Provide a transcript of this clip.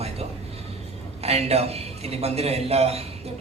ಇದು. ಆ್ಯಂಡ್ ಇಲ್ಲಿ ಬಂದಿರೋ ಎಲ್ಲ ದೊಡ್ಡ.